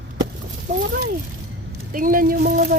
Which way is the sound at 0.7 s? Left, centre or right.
Right.